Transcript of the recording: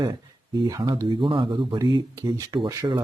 ಈ ಹಣ ದ್ವಿಗುಣ ಆಗೋದು ಬರೀ ಇಷ್ಟು ವರ್ಷಗಳ.